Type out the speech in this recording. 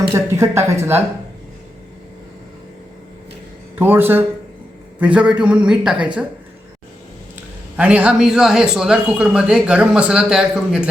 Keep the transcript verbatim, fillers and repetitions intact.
चमचा तिखट टाकायचं लाल, थोडंसं प्रिझर्वेटिव्ह म्हणून मीठ टाकायचं. आणि हा मी जो आहे सोलार कुकरमध्ये गरम मसाला तयार करून घेतला.